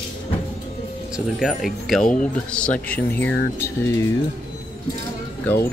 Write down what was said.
So they've got a gold section here too. Gold.